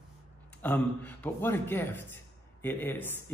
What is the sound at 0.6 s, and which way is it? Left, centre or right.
A man's voice, centre.